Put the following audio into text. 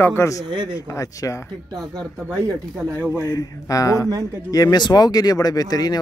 Talkers. ये देखो। अच्छा, टिकटॉकर तबाही आर्टिकल आया हुआ है। हाँ। ये मिसवाओ के लिए बड़े बेहतरीन है।